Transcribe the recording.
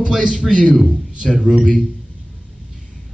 Place for you, said Ruby.